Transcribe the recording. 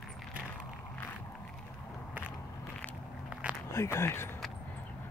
Hi guys.